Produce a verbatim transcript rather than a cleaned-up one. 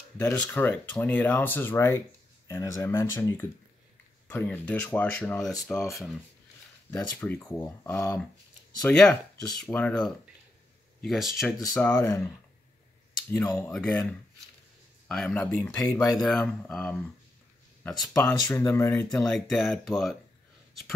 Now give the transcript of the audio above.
That is correct, twenty-eight ounces, right? And as I mentioned, you could put in your dishwasher and all that stuff, and that's pretty cool. Um, so yeah, just wanted to you guys check this out, and you know, again, I am not being paid by them. Um, not sponsoring them or anything like that, but it's pretty.